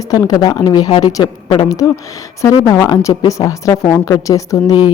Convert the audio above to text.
కదా అని విహారీ చెప్పడంతో సరే బావా అని చెప్పి సహస్ర ఫోన్ కట్ చేస్తుంది.